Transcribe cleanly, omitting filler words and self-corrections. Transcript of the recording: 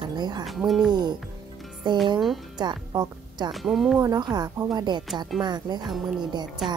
กันเลยค่ะ มื้อนี้แสงจะออกจะมัวๆ เนาะค่ะ เพราะว่าแดดจัดมากเลยค่ะ มื้อนี้แดดจ้า